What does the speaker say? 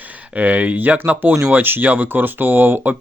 Як наповнювач я використовував.